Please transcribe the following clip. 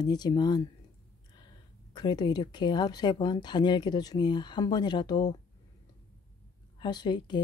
아니지만 그래도 이렇게 하루 3번 다니엘 기도 중에 한 번이라도 할 수 있게.